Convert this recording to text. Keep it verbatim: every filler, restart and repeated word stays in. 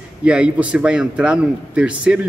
E aí você vai entrar no terceiro.